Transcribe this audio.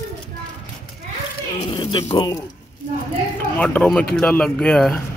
ये देखो टमाटरों में कीड़ा लग गया है।